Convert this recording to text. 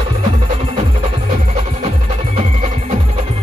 (no speech)